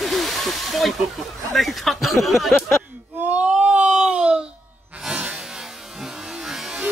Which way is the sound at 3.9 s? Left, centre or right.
Centre.